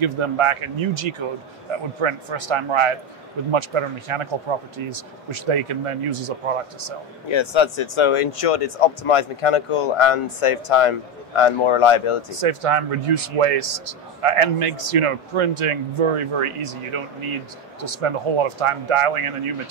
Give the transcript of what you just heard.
Give them back a new Gcode that would print first time right with much better mechanical properties, which they can then use as a product to sell. Yes, that's it. So in short, it's optimized mechanical and save time and more reliability. Save time, reduce waste, and makes, you know, printing very, very easy. You don't need to spend a whole lot of time dialing in a new material.